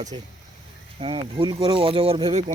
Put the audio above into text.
আছে। হ্যাঁ, ভুল করেও অজগর ভেবে।